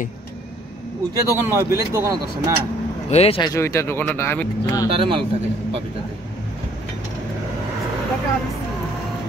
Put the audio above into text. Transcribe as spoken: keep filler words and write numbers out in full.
ওইটা দোকান নয়, বেলেগ দোকানত আছে না। এই চাইছো এতিয়া দোকানত আমি। তাৰে মাল থাকে পাবি তাতে।